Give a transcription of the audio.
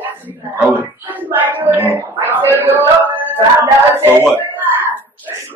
Bro. For what?